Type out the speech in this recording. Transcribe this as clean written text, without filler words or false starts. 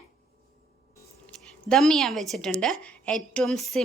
ദം ചെയ്യാൻ വെച്ചിട്ടുണ്ട്. ഏറ്റവും.